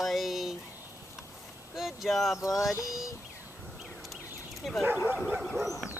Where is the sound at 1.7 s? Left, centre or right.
Centre.